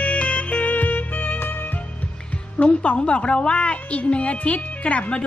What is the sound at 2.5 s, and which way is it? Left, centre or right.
Music, left.